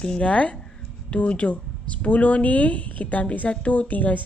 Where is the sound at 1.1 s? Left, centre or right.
Left.